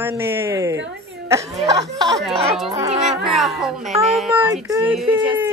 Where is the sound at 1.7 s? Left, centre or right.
Centre.